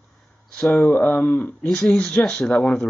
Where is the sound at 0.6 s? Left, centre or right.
Left.